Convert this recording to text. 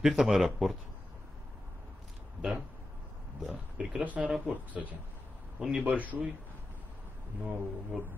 Теперь там аэропорт. Да? Да. Прекрасный аэропорт, кстати. Он небольшой, но вот.